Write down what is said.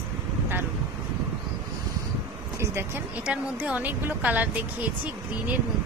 দারুণ। এই দেখেন, এটার মধ্যে অনেকগুলো কালার দেখিয়েছি, গ্রিনের মধ্যে।